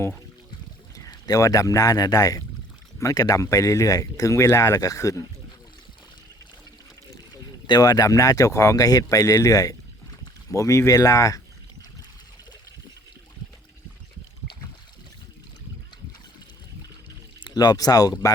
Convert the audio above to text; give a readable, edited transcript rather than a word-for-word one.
แต่ว่าดำนาน่ะได้ มันก็ดำไปเรื่อยๆ ถึงเวลาแล้วก็ขึ้น แต่ว่าดำนาเจ้าของก็เฮ็ดไปเรื่อยๆ บ่มีเวลา รอบเช้าบา